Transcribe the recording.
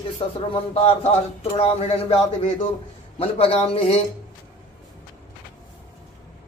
ससुरमन्तार्थः शत्रूणां हिरण्व्यातिभेदो मन्पगामिः।